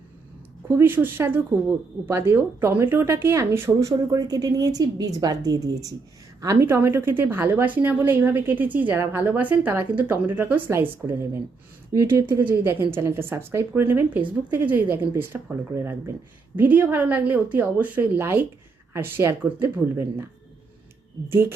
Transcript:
খুবই সুস্বাদু, খুব উপাদেয়। টমেটোটাকে আমি সরু সরু করে কেটে নিয়েছি, বীজ বাদ দিয়ে দিয়েছি। আমি টমেটো খেতে ভালোবাসি না বলে এইভাবে কেটেছি। যারা ভালোবাসেন তারা কিন্তু টমেটোটাকেও স্লাইস করে নেবেন। ইউটিউব থেকে যদি দেখেন চ্যানেলটা সাবস্ক্রাইব করে নেবেন, ফেসবুক থেকে যদি দেখেন পেজটা ফলো করে রাখবেন। ভিডিও ভালো লাগলে অতি অবশ্যই লাইক আর শেয়ার করতে ভুলবেন না। দেখে।